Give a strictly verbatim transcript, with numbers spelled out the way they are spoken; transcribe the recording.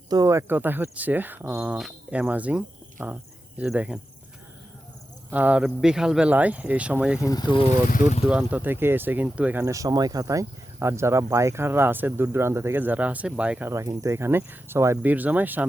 তো এক কথা হচ্ছে অ্যামাজিং। এই যে দেখেন, আর বিকালবেলায় এই সময়ে কিন্তু দূর দূরান্ত থেকে এসে কিন্তু এখানে সময় কাটায়। আর যারা বাইকাররা আছে, দূর দূরান্ত থেকে যারা আছে বাইকাররা কিন্তু এখানে সবাই ভিড় জমায়। সামনে।